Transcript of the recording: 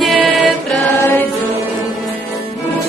Не пройдет.